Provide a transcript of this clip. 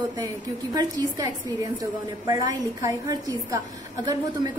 होते हैं, क्योंकि हर चीज का एक्सपीरियंस होगा उन्हें, पढ़ाई लिखाई हर चीज का। अगर वो तुम्हें